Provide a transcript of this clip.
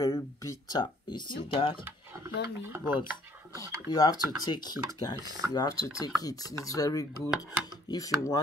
Very bitter. You see that? Mommy. But you have to take it, guys. You have to take it. It's very good if you want.